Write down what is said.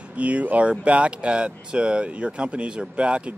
You are back at, your companies are back.